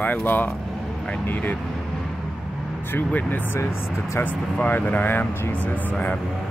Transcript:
By law, I needed two witnesses to testify that I am Jesus. I have